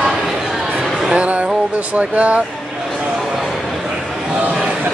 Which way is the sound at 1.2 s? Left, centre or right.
Right.